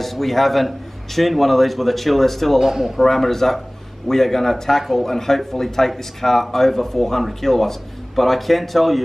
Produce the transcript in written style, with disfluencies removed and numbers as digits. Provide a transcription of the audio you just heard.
We haven't tuned one of these with a chiller. There's still a lot more parameters that we are going to tackle and hopefully take this car over 400 kilowatts. But I can tell you